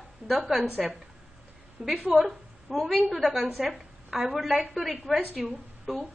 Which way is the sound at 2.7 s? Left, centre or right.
Centre.